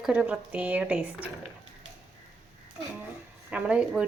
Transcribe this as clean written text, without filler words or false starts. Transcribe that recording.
ഒരു പ്രത്യേക ടേസ്റ്റ്. നമ്മൾ.